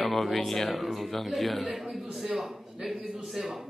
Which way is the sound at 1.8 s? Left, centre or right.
Centre.